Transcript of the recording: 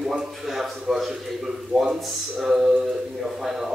Want to have the virtual table once in your final.